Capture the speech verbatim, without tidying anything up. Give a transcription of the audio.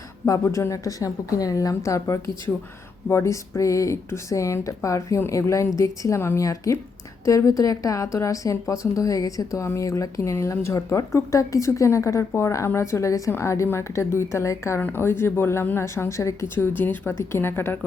বাবুর জন্য একটা শ্যাম্পু কিনে নিলাম, তারপর কিছু বডি স্প্রে, একটু সেন্ট, পারফিউম এগুলাই দেখছিলাম আমি আর কি। তো এর ভেতরে একটা আতর আর সেন্ট পছন্দ হয়ে গেছে, তো আমি এগুলা কিনে নিলাম ঝটপট। টুকটাক কিছু কেনাকাটার পর আমরা চলে গেছিলাম আরডি মার্কেটের দুই তলায়, কারণ ওই যে বললাম না সংসারে কিছু জিনিসপাতি কেনাকাটার।